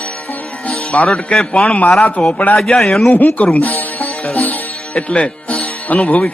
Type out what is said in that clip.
બારોટ કે પણ મારા ચોપડા ગયા એનું શું કરું? એટલે અનુભવી.